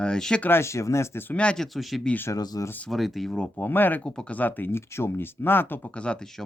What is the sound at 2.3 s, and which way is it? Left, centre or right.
Speech, left.